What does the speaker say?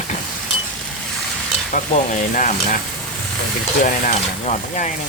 ผักบุ้งไอ้น้ำนะ มันเป็นเครือในน้ำนะ ยอดบักใหญ่หนึ่ง